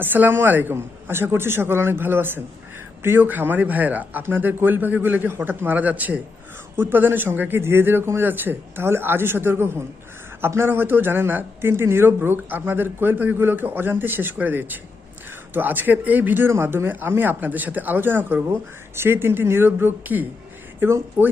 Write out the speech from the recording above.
আসসালামু আলাইকুম। আশা করছি সকলে অনেক ভালো আছেন। প্রিয় খামারি ভাইয়েরা, আপনাদের কোয়েল পাখিগুলোকে হঠাৎ মারা যাচ্ছে, উৎপাদনের সংখ্যা কি ধীরে ধীরে কমে যাচ্ছে? তাহলে আজই সতর্ক হন। আপনারা হয়তো জানেন না, তিনটি নীরব রোগ আপনাদের কোয়েল পাখিগুলোকে অজান্তে শেষ করে দিচ্ছে। তো আজকের এই ভিডিওর মাধ্যমে আমি আপনাদের সাথে আলোচনা করব সেই তিনটি নীরব রোগ কী এবং ওই